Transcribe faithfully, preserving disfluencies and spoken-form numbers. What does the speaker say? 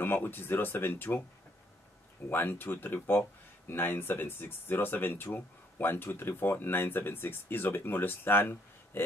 Noma uthi zero seven two one two three four nine seven six, zero seven two one two three four nine seven six. Izobe ingolwesihlanu.